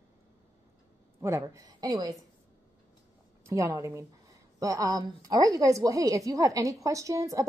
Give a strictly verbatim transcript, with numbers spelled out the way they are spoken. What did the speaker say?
Whatever. Anyways, y'all know what I mean. But, um, all right, you guys. Well, hey, if you have any questions about